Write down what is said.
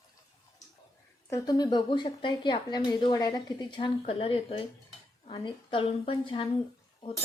तर तुम्ही बघू शकताय की आपल्या मेदूवड्याला किती छान कलर येतोय आणि तळून पण छान होत.